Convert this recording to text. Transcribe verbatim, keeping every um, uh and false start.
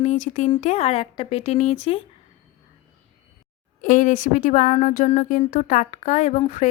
নিয়েছি তিনটে আর একটা পেটি নিয়েছি। এই রেসিপিটি বানানোর জন্য কিন্তু টাটকা এবং ফ্রেশ।